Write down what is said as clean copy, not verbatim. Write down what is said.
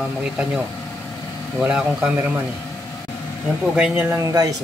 Makita nyo. Wala akong cameraman eh. Yan po, ganyan lang guys.